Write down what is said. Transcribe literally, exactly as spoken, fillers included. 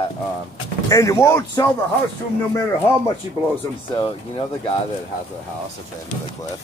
Um, And you won't sell the house to him no matter how much he blows him. So, you know the guy that has a house at the end of the cliff?